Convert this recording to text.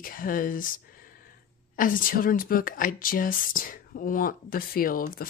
Because as a children's book, I just want the feel of the